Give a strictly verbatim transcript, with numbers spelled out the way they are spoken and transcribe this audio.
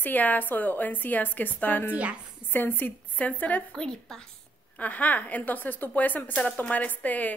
Encías o encías que están Encías. Sensi- sensitive. Gripas. Ajá, entonces tú puedes empezar a tomar este.